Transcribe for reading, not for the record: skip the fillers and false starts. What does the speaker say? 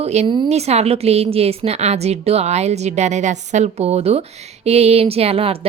ఎన్నిసార్లు క్లీన్ చేసినా ఆ జిడ్డు, ఆయిల్ జిడ్డు అనేది అస్సలు పోదు. ఇక ఏం చేయాలో అర్థం.